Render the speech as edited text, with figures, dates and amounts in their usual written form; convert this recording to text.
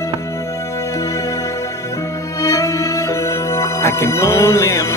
I can only.